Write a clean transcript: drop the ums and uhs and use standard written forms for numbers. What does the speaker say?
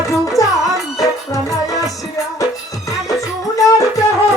চান দেখলাম আসিয়া, আমি সোনার দেহ।